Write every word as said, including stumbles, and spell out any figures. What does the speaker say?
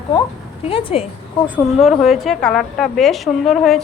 ঠিক আছে, খুব সুন্দর হয়েছে কালারটা, বেশ সুন্দর হয়েছে।